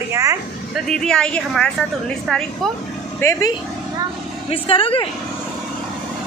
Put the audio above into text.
बढ़िया है। तो दीदी आएगी हमारे साथ 19 तारीख को। बेबी मिस करोगे?